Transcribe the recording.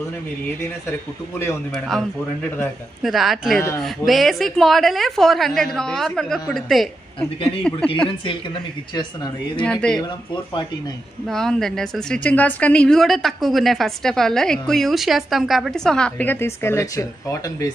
రోజున మీరు ఏదైనా సరే కుట్టుకూలే ఉంది మేడం, 400 దాకా రావట్లేదు. బేసిక్ మోడలే 400 నార్మల్ గా కుడితే. అందుకని ఇప్పుడు క్లియరెన్స్ సేల్ కింద మీకు ఇచ్చేస్తున్నాను. ఏదైనా కేవలం 449. బాగుందండి అసలు. స్టిచ్చింగ్ కాస్ట్ కన్నా ఇవి కూడా తక్కువగా ఉన్నాయి. First of all ఎక్కువ యూజ్ చేస్తాం కాబట్టి సో హ్యాపీగా తీసుకెళ్ళచ్చు. Cotton base.